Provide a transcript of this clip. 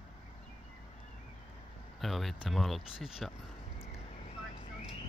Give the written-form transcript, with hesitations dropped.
Evo vidite malog psića.